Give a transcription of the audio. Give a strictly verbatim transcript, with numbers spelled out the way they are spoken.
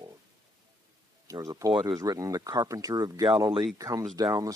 There was a poet who has written, "The carpenter of Galilee comes down the